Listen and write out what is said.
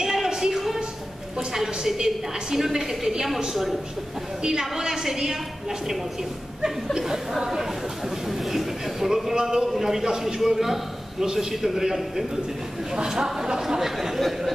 A los hijos, pues a los 70, así no envejeceríamos solos. Y la boda sería la extremaunción. Por otro lado, una vida sin suegra, no sé si tendría aliciente.